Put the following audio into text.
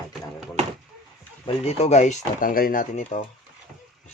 Tinanggal ko na. Bali dito guys, tatanggalin natin ito.